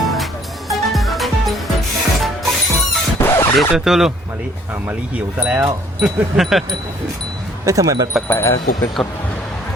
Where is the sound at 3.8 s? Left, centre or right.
Centre.